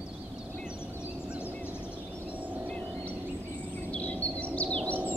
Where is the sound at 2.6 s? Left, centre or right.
Left.